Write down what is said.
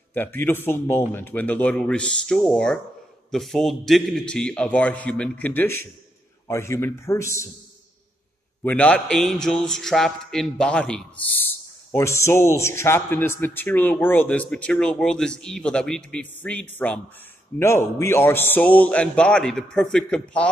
That beautiful moment when the Lord will restore the full dignity of our human condition, our human person. We're not angels trapped in bodies or souls trapped in this material world. This material world is evil that we need to be freed from. No, we are soul and body, the perfect composite.